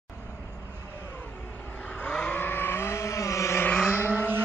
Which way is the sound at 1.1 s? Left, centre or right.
Left.